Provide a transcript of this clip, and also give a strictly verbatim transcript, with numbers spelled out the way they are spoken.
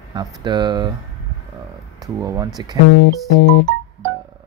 After uh, two or one second, the.